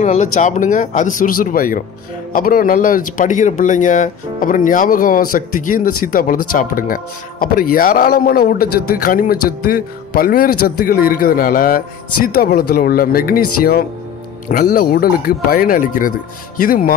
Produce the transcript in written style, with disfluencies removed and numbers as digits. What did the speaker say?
நல்லா சாப்பிடுங்க, அது சுறுசுறுப்பாகிரும். அப்புறம் நல்லா படிக்கிற பிள்ளைங்க, அப்புறம் ஞாபகம் சக்திக்கு இந்த சீத்தாப்பழத்தை சாப்பிடுங்க. அப்புறம் ஏராளமான ஊட்டச்சத்து, கனிமச்சத்து, பல்வேறு சத்துக்கள் இருக்கிறதுனால சீத்தாப்பழத்தில் உள்ள மெக்னீசியம் நல்ல உடலுக்கு பயன் அளிக்கிறது. இது.